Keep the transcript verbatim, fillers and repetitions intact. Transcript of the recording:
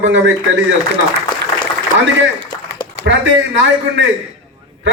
మీకు తెలియజేస్తున్నా. అందుకే ప్రతి నాయకుడిని.